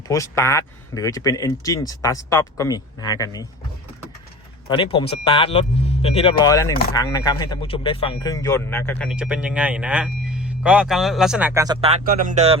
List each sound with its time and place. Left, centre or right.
0.1 s speech: centre
4.7 s speech: centre; by 12.5 s right